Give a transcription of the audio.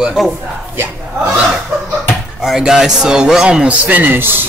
Oh. Yeah, blender. Alright guys, so we're almost finished.